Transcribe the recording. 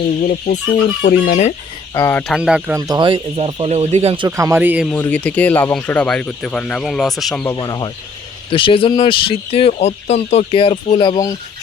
মুরগিগুলো প্রচুর পরিমাণে ঠান্ডা আক্রান্ত হয়, যার ফলে অধিকাংশ খামারই এই মুরগি থেকে লাভাংশটা বাইর করতে পারে না এবং লসের সম্ভাবনা হয়। তো সেজন্য শীতে অত্যন্ত কেয়ারফুল এবং